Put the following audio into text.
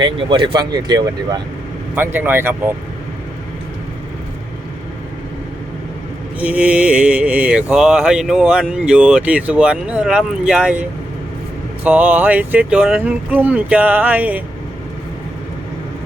ลงยังบ่ได้ฟังอยู่เดียวกันดีว่า ฟังจักหน่อยครับผม พี่คอยนวลอยู่ที่สวนลำไย คอยเสียจนกลุ้มใจ